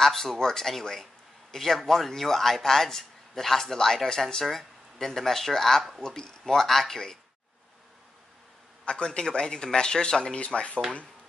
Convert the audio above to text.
App still works anyway. If you have one of the newer iPads that has the LiDAR sensor, then the Measure app will be more accurate. I couldn't think of anything to measure, so I'm going to use my phone.